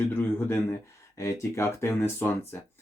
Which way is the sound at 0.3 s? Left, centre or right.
Left.